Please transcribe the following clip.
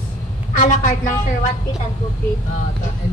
A la carte lang, sir. One piece and two piece. And